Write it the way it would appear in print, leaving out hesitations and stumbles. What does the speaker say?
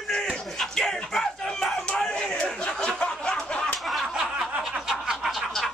Get back my money!